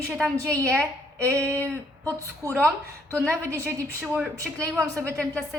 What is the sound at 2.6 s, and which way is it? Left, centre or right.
Speech, right.